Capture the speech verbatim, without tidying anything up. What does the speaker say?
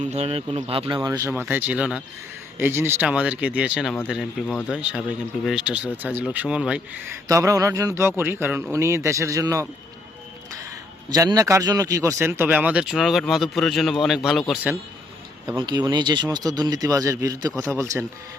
ধরনের কোনো ভাবনা মানুষের মাথায় ছিল না। এই জিনিসটা আমাদেরকে দিয়েছেন আমাদের এমপি মহোদয়, সাবেক এমপি ব্যারিস্টার সৈয়দ সাইজুল হক সুমন ভাই। তো আমরা ওনার জন্য দোয়া করি, কারণ উনি দেশের জন্য, জানি না কার জন্য কী করছেন, তবে আমাদের চুনারুঘাট মাধবপুরের জন্য অনেক ভালো করছেন। এবং কি উনি যে সমস্ত দুর্নীতিবাজের বিরুদ্ধে কথা বলছেন।